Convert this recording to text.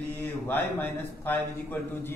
Y minus 5 is equal to 0।